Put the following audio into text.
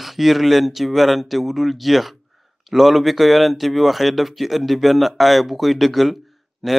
Xiir leen ci werante wu dul jeex. Loolu bi ko yonent bi waxee, daf ci indi benn aaya bu koy dëggal ne.